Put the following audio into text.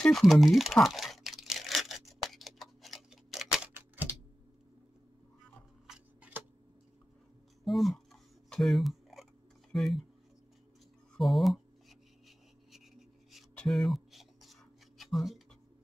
Two from a Mew pack. 1, 2, 3, 4, 2, right.